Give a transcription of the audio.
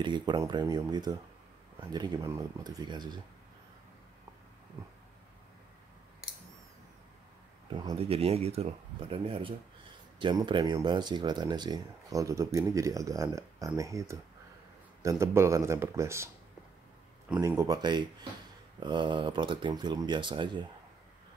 Jadi kayak kurang premium gitu. Nah, jadi gimana notifikasi sih? Tuh, nanti jadinya gitu loh. Padahal ini harusnya jamnya premium banget sih kelihatannya sih. Kalau tutup gini jadi agak aneh gitu. Dan tebal karena tempered glass. Mending gue pakai protecting film biasa aja.